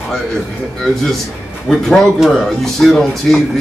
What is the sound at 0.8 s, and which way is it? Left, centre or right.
Speech, centre.